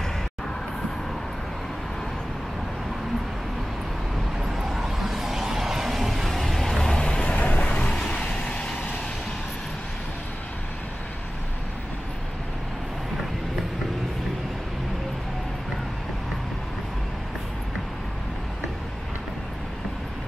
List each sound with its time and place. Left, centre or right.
4.4 s vehicle: centre
7.0 s vehicle: centre